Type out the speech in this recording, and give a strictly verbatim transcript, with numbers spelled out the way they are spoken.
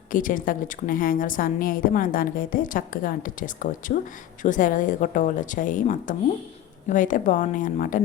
Keychains తగిలించుకునే hangers అన్నీ అయితే మనం దానికైతే చక్కగా అంటించేసుకోవచ్చు. చూసారు కదా, ఇది ఒక టోల్ వచ్చాయి మొత్తము. ఇవైతే బాగున్నాయి అన్నమాట.